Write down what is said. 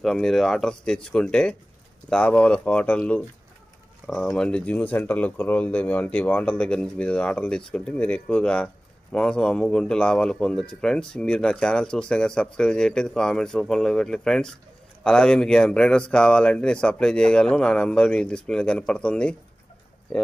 మీరు ఆర్డర్స్ తెచ్చుకుంటే దాబాలు, హోటళ్ళు, మళ్ళీ జిమ్ సెంటర్లు, కుర్రోళ్ళ వంటి వంటల దగ్గర నుంచి మీరు ఆర్డర్లు తెచ్చుకుంటే మీరు ఎక్కువగా మాంసం అమ్ముకుంటూ లాభాలు పొందొచ్చు ఫ్రెండ్స్. మీరు నా ఛానల్ చూస్తే కానీ సబ్స్క్రైబ్ చేయట్లేదు, కామెంట్స్ రూపంలో పెట్టలేదు ఫ్రెండ్స్. అలాగే మీకు ఏమైనా బ్రైడర్స్ కావాలంటే నేను సప్లై చేయగలను. నా నెంబర్ మీకు డిస్ప్లేలో కనపడుతుంది.